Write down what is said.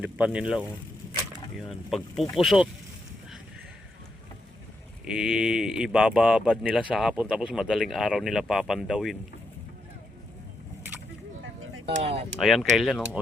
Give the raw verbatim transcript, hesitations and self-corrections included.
Pan nila oh. Ayan, pagpupusot. I ibababad nila sa hapon tapos madaling araw nila papandawin. Ayan, Kailan oh.